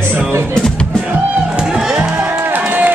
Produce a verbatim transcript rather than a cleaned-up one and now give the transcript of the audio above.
So.